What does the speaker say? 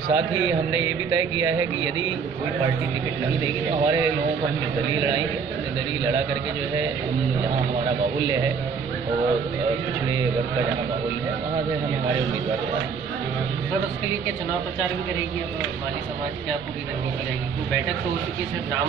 साथ ही हमने ये भी तय किया है कि यदि कोई पार्टी टिकट नहीं देगी तो हमारे लोगों को हम निर्दलीय लड़ाएंगे। निर्दलीय लड़ा करके जो है हम जहाँ हमारा बाहुल्य है और पिछड़े वर्ग का जहाँ बाहुल्य है वहाँ से हम हमारे उम्मीदवार लड़ाएंगे। सर, उसके लिए क्या चुनाव प्रचार भी करेगी अब माली समाज? क्या पूरी रणनीति रहेगी? कोई बैठक तो हो चुकी है, सिर्फ नाम।